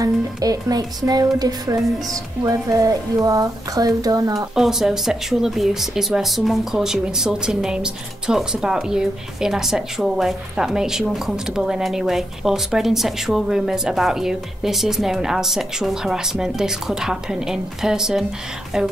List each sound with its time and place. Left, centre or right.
0.0 s speech: right
4.6 s speech: centre